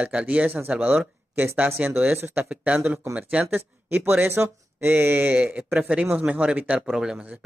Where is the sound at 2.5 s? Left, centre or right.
Right.